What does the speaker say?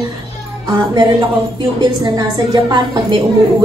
Meron akong pupils na nasa Japan, pag may umuwi.